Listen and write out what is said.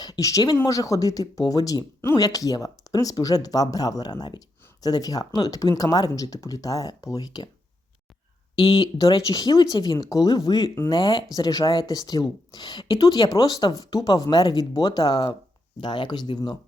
І ще він може ходити по воді. Ну, як Єва. В принципі, вже два бравлера навіть. Це дофіга. Ну, типу, він комар, він же, типу, літає по логіки. І, до речі, хілиться він, коли ви не заряджаєте стрілу. І тут я просто тупо вмер від бота, да, якось дивно.